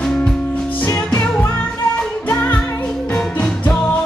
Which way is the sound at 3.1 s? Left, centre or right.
Centre.